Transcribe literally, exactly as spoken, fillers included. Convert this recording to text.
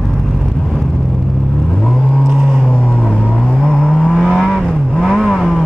(no speech)